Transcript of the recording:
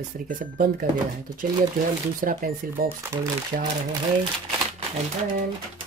इस तरीके से बंद कर देना है। तो चलिए अब जो है हम दूसरा पेंसिल बॉक्स खोलने जा रहे हैं।